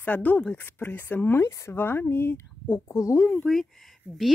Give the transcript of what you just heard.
Садовый экспресс. Мы с вами у клумбы.